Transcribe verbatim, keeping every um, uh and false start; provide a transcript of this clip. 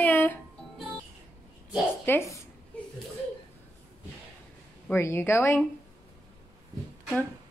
Yeah. What's this? Where are you going? Huh?